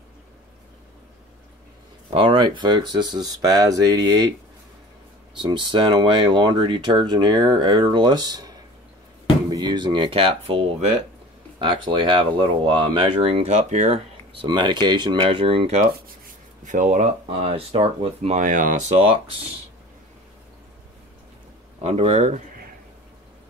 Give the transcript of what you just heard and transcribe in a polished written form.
Alright folks, this is Spaz 88. Some Scent Away laundry detergent here, odorless. I'm going to be using a cap full of it. I actually have a little measuring cup here, some medication measuring cup. Fill it up. I start with my socks, underwear.